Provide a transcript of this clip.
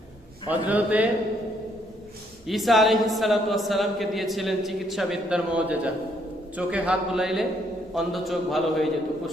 হযরতে ঈসা আলাইহিস সালাতু ওয়াস সালামকে দিয়েছিলেন চিকিৎসা বিদ্যার মুজিজা। চোখে হাত বুলাইলে অন্ধ চোখ ভালো হয়ে যেত।